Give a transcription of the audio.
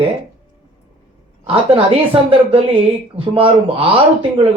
ಆತನ ಅದೇ ಸಂದರ್ಭದಲ್ಲಿ ಸುಮಾರು 6 ತಿಂಗಳು.